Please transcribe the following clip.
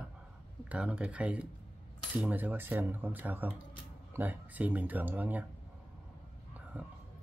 Tháo nó cái khay sim này cho các bác xem nó có sao không. Đây, sim bình thường các bác nhé. Đó.